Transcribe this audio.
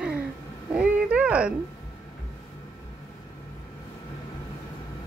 What are you doing?